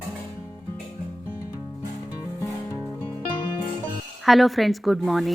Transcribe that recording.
Hello friends, good morning.